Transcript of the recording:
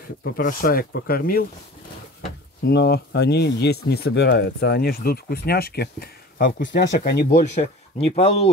Попрошаек покормил, но они есть не собираются. Они ждут вкусняшки, а вкусняшек они больше не получат.